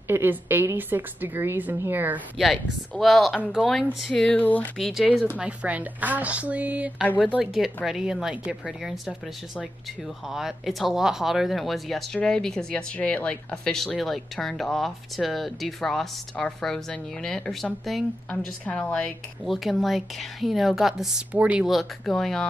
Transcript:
It is 86 degrees in here. Yikes. Well, I'm going to BJ's with my friend Ashley. I would like get ready and like get prettier and stuff, but it's just like too hot. It's a lot hotter than it was yesterday because yesterday it like officially like turned off to defrost our frozen unit or something. I'm just kind of like looking like, you know, got the sporty look going on.